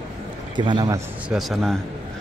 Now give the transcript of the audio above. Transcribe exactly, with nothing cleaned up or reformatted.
Gimana Mas suasana?